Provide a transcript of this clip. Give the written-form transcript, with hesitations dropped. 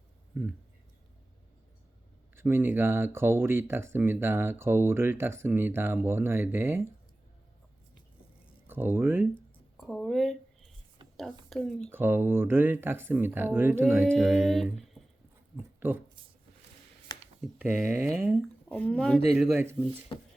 수민이가 거울이 닦습니다. 거울을 닦습니다. 뭐 넣어야 돼? 거울, 거울을 닦습니다. 거울을 닦습니다. 을도 넣어야지. 을. 또 밑에 엄마 문제 읽어야지, 문제.